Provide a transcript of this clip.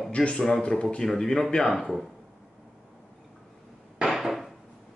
Giusto un altro pochino di vino bianco.